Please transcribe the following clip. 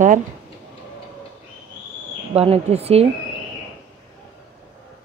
বানাইতেছি।